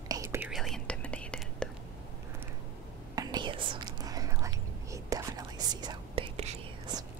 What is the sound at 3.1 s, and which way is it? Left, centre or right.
Whispering, right.